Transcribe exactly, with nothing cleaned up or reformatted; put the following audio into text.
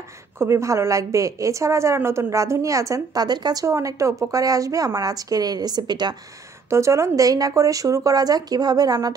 খুবই ভালো লাগবে। এছাড়া যারা নতুন রাঁধুনি আছেন তাদের কাছেও অনেকটা উপকারে আসবে আমার আজকের এই রেসিপিটা। তো চলুন দেরি না করে শুরু করা যাক কিভাবে রান্নাটা।